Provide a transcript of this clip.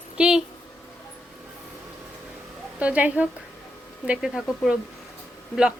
কি তো যাই হোক, দেখতে থাকো পুরো ব্লগ।